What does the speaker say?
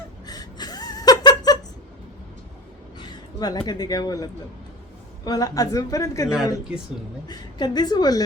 मला कधी काय बोलत नाही, मला अजूनपर्यंत कधी लाडकी सून नाही. कधीच बोलले.